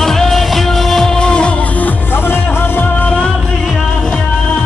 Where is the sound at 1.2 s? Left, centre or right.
Left.